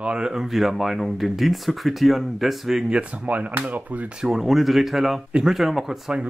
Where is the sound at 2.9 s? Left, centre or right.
Centre.